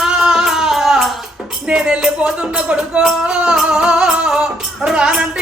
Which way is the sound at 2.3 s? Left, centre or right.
Centre.